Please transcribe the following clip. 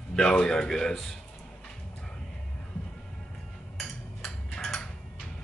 Belly, I guess.